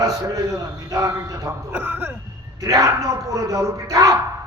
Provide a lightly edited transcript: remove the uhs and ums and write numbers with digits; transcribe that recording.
सगळेजण, मी 10 मिनिटं थांबतो. 93 पोरं दारू पितात.